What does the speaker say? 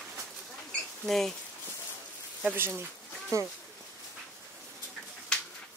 Nee, hebben ze niet.